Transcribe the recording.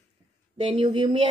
Then you give me.